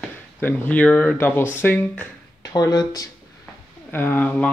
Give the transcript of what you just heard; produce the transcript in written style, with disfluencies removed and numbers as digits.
Then here, double sink, toilet,